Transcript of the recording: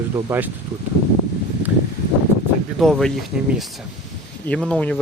Бачите тут. Це бідове їхнє місце. Іменно.